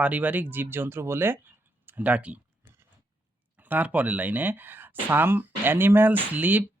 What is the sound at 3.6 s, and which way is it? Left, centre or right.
Speech, right.